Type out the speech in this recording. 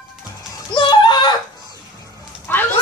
No! I will.